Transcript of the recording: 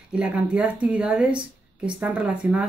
Y la cantidad de actividades que están relacionadas.